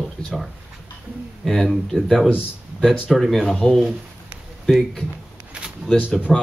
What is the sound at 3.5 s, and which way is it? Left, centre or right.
Speech, centre.